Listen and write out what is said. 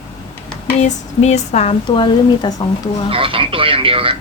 มีสามตัวหรือมีแต่สองตัว อ๋อสองตัวอย่างเดียวครับ